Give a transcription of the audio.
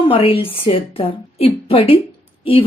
மறையில் சேர்த்தார். இப்படி.